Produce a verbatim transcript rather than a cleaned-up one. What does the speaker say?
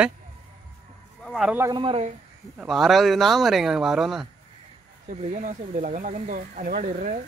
वारो लागना मरे. वारो ना मरे, वारो ना. शेपडी ना, शेपडी लागन लागन तो आनी वाडीर रे.